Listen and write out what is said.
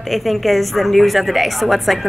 They think is the news of the day. So what's like the